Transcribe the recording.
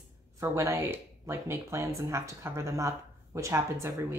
for when I like make plans and have to cover them up, which happens every week.